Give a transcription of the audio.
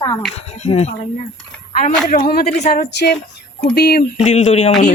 আর আমাদের রহমত আলী স্যার হচ্ছে খুবই দিল দরিয়া মানুষ।